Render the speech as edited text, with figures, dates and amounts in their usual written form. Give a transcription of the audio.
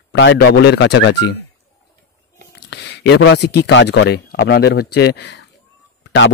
প্রায় ডবলের কাছাকাছি। এরপর আসি কি কাজ করে আপনাদের হচ্ছে।